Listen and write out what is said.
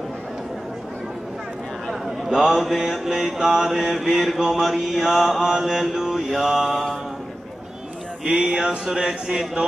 Gaude et laetare Virgo Maria, Alleluia. Quia surrexit.